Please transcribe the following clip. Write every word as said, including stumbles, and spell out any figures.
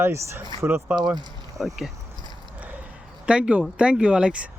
Nice, full of power. Okay, thank you, thank you Alex.